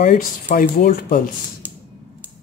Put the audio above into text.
Provides 5-volt pulse.